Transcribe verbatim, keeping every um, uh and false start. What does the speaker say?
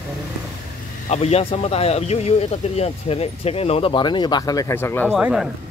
अब यहाँसम्म त आयो, अब यो यो यतातिर यहाँ छेक्ने छेक्ने नहुँदा भरे नै यो बाख्राले खाइसक्ला जस्तो छ।